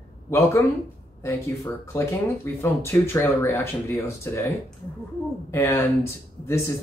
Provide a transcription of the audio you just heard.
Welcome. Thank you for clicking. We filmed two trailer reaction videos today. Ooh. And this is